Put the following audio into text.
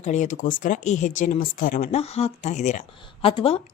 ಕಳೆಯೋದಕ್ಕೋಸ್ಕರ ಈ ಹೆಜ್ಜೆ ನಮಸ್ಕಾರವನ್ನು ಹಾಕ್ತಾ ಇದ್ದೀರಾ ಅಥವಾ.